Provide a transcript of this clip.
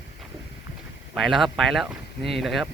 ไปแล้วครับไปแล้วนี่เลยครับ